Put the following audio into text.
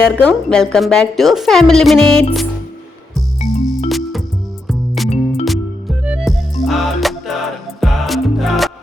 എല്ലാവർക്കും welcome back to Family Minutes.